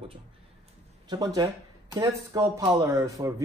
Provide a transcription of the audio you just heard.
보죠. 첫 번째, Kinetoscope Parlors for